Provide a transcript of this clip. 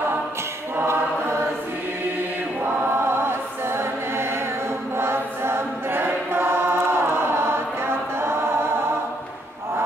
Toată ziua să ne învățăm dreptatea Ta.